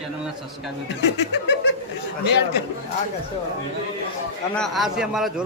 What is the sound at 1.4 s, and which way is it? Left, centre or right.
Chuckle, left.